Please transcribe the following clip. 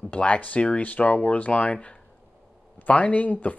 Black Series Star Wars line, finding the